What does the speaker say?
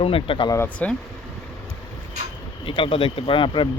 একটা কালার আছে, এই কালারটা দেখতে পারেন আপনারা।